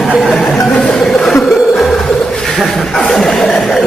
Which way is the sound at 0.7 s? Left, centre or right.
Centre.